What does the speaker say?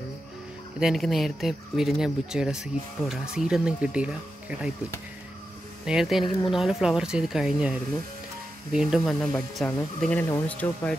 ഇതെനിക്ക് നേരത്തെ വിരിഞ്ഞ ബുച്ചയുടെ സീഡ് പോടാ, സീഡൊന്നും കിട്ടിയില്ല, കേടായിപ്പോയി. നേരത്തെ എനിക്ക് 3-4 ഫ്ലവർ ചെയ്ത് കഴിഞ്ഞായിരുന്നു. വീണ്ടും വന്ന ബഡ്സാണ്. ഇതിങ്ങനെ നോൺ സ്റ്റോപ്പായിട്ട്.